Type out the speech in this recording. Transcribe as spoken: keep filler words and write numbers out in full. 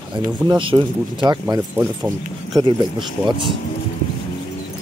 Einen wunderschönen guten Tag, meine Freunde vom Köttelbeckensport.